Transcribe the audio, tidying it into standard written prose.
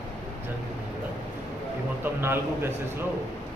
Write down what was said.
జరిగింది కదా. ఈ మొత్తం 4 కేసెస్లో.